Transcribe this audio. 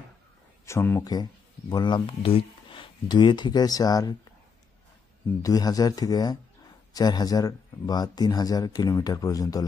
সম্মুখে বললাম 2 থেকে 4, 2000 থেকে 4000 বা 3000 কিলোমিটার পর্যন্ত।